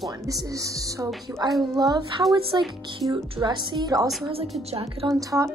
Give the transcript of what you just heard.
One. This is so cute. I love how it's like cute dressy. It also has like a jacket on top.